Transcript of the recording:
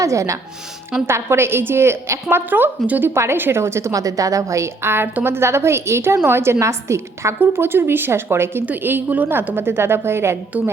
যায় না। তারপরে এই যে একমাত্র যদি পারে সেটা হচ্ছে তোমাদের দাদা ভাই। আর তোমাদের দাদা ভাই এইটা নয় যে নাস্তিক, ঠাকুর প্রচুর বিশ্বাস করে, কিন্তু এইগুলো না তোমাদের দাদা ভাইয়ের একদম।